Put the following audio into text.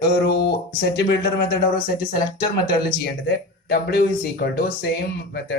ഒരു set builder method ഒരു set selector മെത്തേഡിൽ ചെയ്യേണ്ടത് W is equal to same method.